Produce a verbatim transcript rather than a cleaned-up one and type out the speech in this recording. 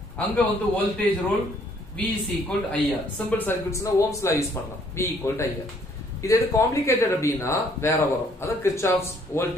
அங்க வந்து voltage rule V is equal to I R. Simple சர்க்யூட்ஸ்ல Ohm's law use பண்ணலாம், V equal to I R. இது எது complicated அப்படின்னா வேற வரும். அதான் கிர்ச்சாஃப்ஸ் வோல்டேஜ்.